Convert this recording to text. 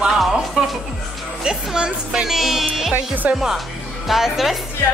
Wow. This one's finished. Thank you so much. Guys, the rest.